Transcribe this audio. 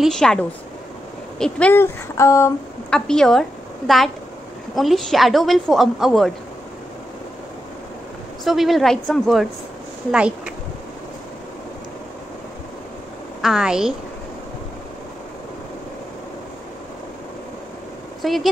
Shadows. It will appear that only shadow will form a word. So we will write some words like I. So you can